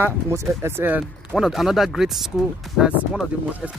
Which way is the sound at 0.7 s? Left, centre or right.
Right.